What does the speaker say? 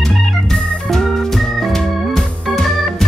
(no speech)